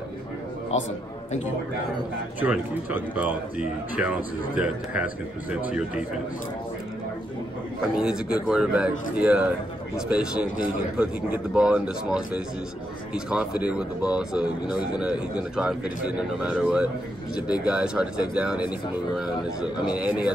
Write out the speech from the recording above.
Awesome. Thank you. Jordan, can you talk about the challenges that Haskins presents to your defense? I mean, he's a good quarterback. He's patient. He can get the ball into small spaces. He's confident with the ball, so you know he's gonna try and fit it in there no matter what. He's a big guy. It's hard to take down, and he can move around. And he has